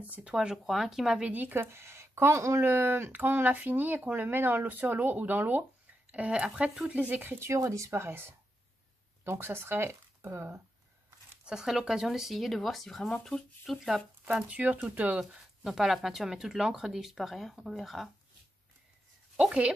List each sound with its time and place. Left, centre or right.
0.0 s speech: right
0.3 s speech: centre
1.2 s speech: right
6.1 s speech: right
7.3 s speech: right
11.4 s speech: centre
14.2 s speech: right
15.1 s speech: centre